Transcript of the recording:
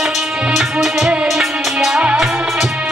गुजरिया।